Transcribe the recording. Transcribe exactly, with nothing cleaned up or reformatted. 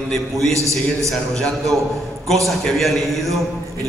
Donde pudiese seguir desarrollando cosas que había leído en